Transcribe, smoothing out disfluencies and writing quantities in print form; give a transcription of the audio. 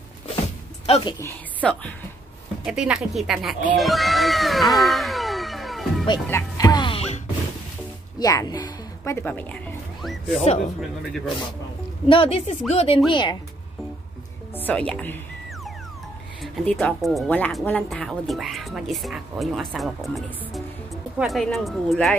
Okay, so, ito yung nakikita natin. Ah, wait lang. Ay. Yan. Pwede pa ba yan? So, Here, hold this a minute. Let me give her my phone. No, this is good in here. So, yan. Andito ako. Walang tao, di ba? Mag-isa ako. Yung asawa ko umalis. Kuha tayo ng gulay.